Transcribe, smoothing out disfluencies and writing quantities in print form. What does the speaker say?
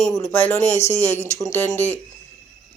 ఉల్లిపాయలోనే వేసి వేగించుకుంటే అండి.